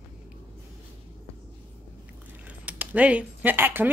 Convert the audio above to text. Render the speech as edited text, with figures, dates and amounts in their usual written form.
Lady, come here.